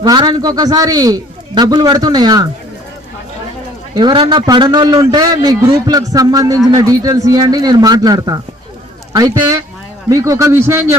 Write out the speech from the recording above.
వారానికి ఒకసారి డబ్బులు పడుతున్నాయా? ఎవరన్నా పడనోళ్ళు ఉంటే మీ గ్రూపులకు సంబంధించిన డీటెయిల్స్ ఇవ్వండి, నేను మాట్లాడతా. అయితే మీకు ఒక విషయం.